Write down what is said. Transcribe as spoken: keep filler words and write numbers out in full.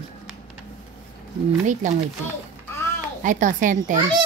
Hmm, wait lang, wait, wait. Ah, ito, sentence.